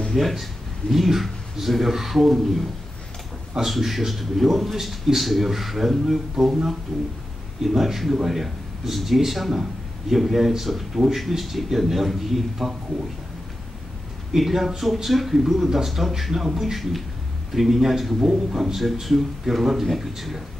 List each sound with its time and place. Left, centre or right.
0.1 s a man's voice: centre
14.3 s a man's voice: centre
18.8 s a man's voice: centre